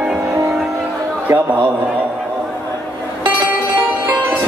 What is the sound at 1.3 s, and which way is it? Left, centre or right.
Speech, right.